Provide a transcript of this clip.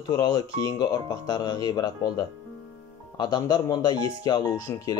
Туралы кейінгі ұрпақтарға ғибрат болды. Адамдар мұнда еске алу үшін келіп.